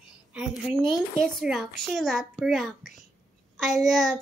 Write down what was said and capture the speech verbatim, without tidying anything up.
And her name is Rock. She loves Rock. I love.